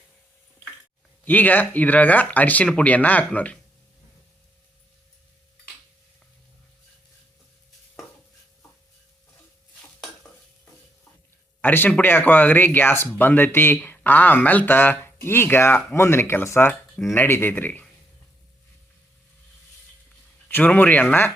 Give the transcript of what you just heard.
ಈಗ ಇದ್ರಾಗ ಅರಿಶಿನ ಪುಡಿಯನ್ನು ಹಾಕ್ನೋರಿ. ಅರಿಶಿನ ಪುಡಿ ಹಾಕುವಾಗ್ರಿ ಗ್ಯಾಸ್ ಬಂದೈತಿ. ಆಮೇಲೆ ಈಗ ಮುಂದಿನ ಕೆಲಸ ನಡೀತೈತ್ರಿ. ಚುರುಮುರಿಯನ್ನು.